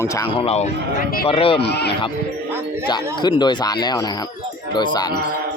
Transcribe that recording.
ช้างของเรา ก็เริ่มนะครับ จะขึ้นโดยสารแล้วนะครับ โดยสาร